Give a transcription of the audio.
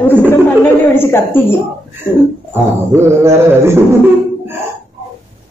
മണ്ണെണ്ണ ഒഴിച്ച് കത്തിക്കും. ആ, അത് വേറെ കാര്യം.